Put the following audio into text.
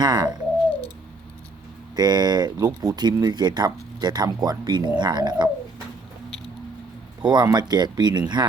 แต่หลวงปู่ทิมนี่จะทำก่อนปี15นะครับ เพราะว่ามาแจกปี15